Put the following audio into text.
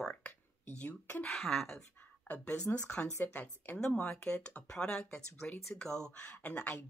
Work. You can have a business concept that's in the market, a product that's ready to go, an idea.